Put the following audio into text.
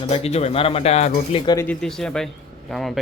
બાકી જો ભાઈ, મારા માટે આ રોટલી કરી દીધી છે ભાઈ. આમાં ભાઈ.